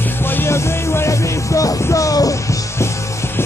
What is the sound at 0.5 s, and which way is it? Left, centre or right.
Music, left.